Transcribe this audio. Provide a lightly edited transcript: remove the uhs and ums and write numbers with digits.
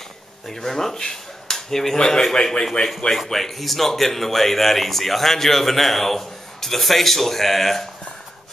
Thank you very much. Here we have... Wait, wait, wait, wait, wait, wait, wait. He's not getting away that easy. I'll hand you over now to the facial hair.